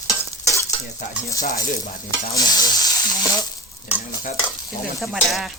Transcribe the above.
เฮียสะเฮียซ่ายเลยบาดนี้สาวหน่อยเอ้ย แม่นบ่ อย่างนั้นนะครับ เป็นเรื่องธรรมดา